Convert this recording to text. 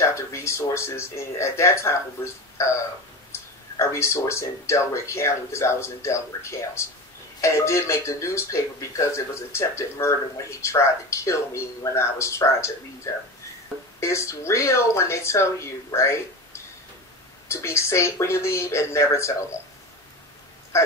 Out the resources, and at that time it was a resource in Delaware County because I was in Delaware County. And it did make the newspaper because it was attempted murder when he tried to kill me when I was trying to leave him. It's real when they tell you, right, to be safe when you leave and never tell them.